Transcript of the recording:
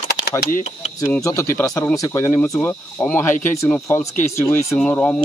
Phaidi chwng joto Tiprasa rokno se koinani muchungo, omo hai khe chwngno false case riwi chwngno rom.